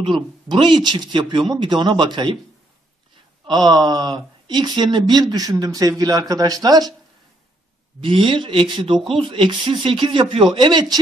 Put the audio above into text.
Durup burayı çift yapıyor mu? Bir de ona bakayım. Aa, x yerine 1 düşündüm sevgili arkadaşlar. 1, eksi 9, eksi 8 yapıyor. Evet.